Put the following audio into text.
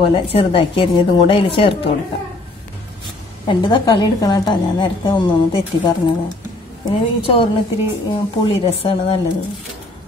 പോലെ ചെറുതാക്കി അരിഞ്ഞതും കൂടെ അതിൽ ചേർത്ത് കൊടുക്കാം. 2 തക്കാളി എടുക്കണം കേട്ടോ, ഞാൻ നേരത്തെ ഒന്നൊന്ന് തെറ്റി പറഞ്ഞതാണ്. പിന്നെ ഈ ചോറിന് ഇത്തിരി പുളി രസമാണ് നല്ലത്.